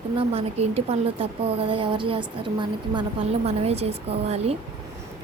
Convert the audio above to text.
మనకి ఇంటి పనులు తప్పవు కదా, ఎవరు చేస్తారు మనకి? మన పనులు మనమే చేసుకోవాలి.